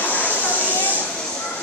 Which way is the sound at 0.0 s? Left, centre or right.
Left.